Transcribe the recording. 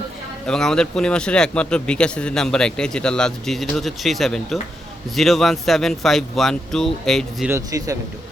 এবং আমাদের পূর্ণিমাসের একমাত্র বিকাশ এজেন্ট নাম্বার একটাই, যেটা লাস্ট ডিজিট হচ্ছে 372, 01751280372।